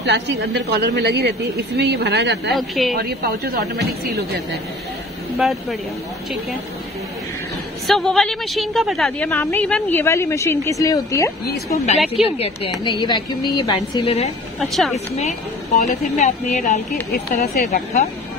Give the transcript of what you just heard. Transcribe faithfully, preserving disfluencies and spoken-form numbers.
Plastic अंदर collar में लगी रहती है, इसमें ये भरा जाता है Okay. और ये pouches automatic seal हो जाता है। बहुत बढ़िया, ठीक है। सो, वो वाली मशीन का बता दिया मैम ने। मैम ये वाली मशीन किस लिए होती है? ये इसको हम बैंड सीलर कहते हैं। नहीं, ये वैक्यूम नहीं, ये बैंड सीलर है। अच्छा। इसमें पॉलिथीन में आपने ये डाल के इस तरह से रखा।